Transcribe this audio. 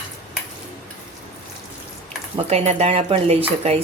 મકાઈના દાણા પણ લઈ શકાય.